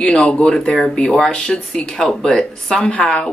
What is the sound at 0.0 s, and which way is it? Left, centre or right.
Speech, centre.